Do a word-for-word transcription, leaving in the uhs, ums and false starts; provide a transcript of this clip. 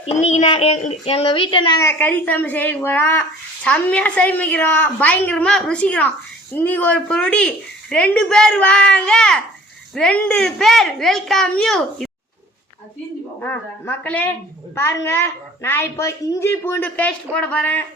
இன்னைக்கு நான் எங் எங்கள் வீட்டை நாங்கள் கறி குழம்பு செய்ய போகிறோம். செம்மையாக சமைக்கிறோம், பயங்கரமாக ருசிக்கிறோம். இன்னைக்கு ஒரு பொருடி ரெண்டு பேர் வாங்க, ரெண்டு பேர் welcome you. ஆ மக்களே பாருங்க, நான் இப்போ இஞ்சி பூண்டு பேஸ்ட் போட போகிறேன்.